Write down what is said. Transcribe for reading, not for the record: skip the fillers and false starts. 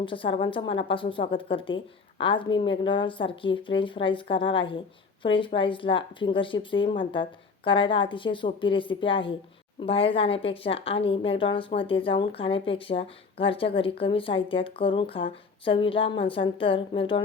तुमचं सर्वांचं मनापासून स्वागत करते. आज मी मॅकडॉनल्डसारखी फ्रेंच फ्राईज करणार आहे. फ्रेंच फ्राईजला फिंगर चिप्सही म्हणतात. करायला अतिशय सोपी रेसिपी आहे. बाहेर जाण्यापेक्षा आणि मॅकडॉनल्ड्समध्ये जाऊन खाण्यापेक्षा घरच्या घरी कमी साहित्यात करून खा. चवीला म्हणसाल तर मॅकडॉनल्ड्स.